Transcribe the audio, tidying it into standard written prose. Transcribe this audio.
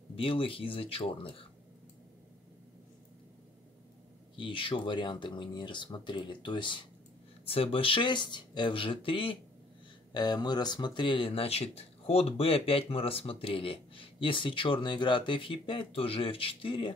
Белых и за черных. И еще варианты мы не рассмотрели. То есть cb6, fg3 мы рассмотрели. Значит, ход b опять мы рассмотрели. Если черный играет fe5, то gf4.